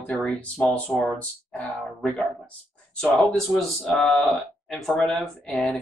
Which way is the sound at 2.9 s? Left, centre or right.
Centre.